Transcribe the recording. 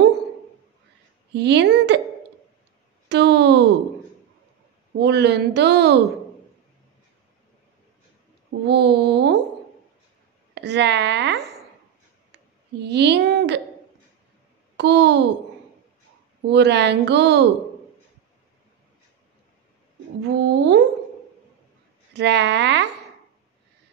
இந்த் து உளுந்து. உ ர இங் கு உறங்கு. உ ர.